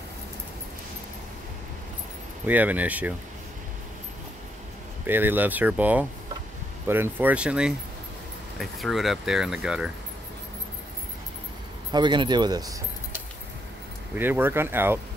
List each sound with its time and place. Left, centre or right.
2.4 s speech: centre
5.0 s speech: centre
11.9 s speech: centre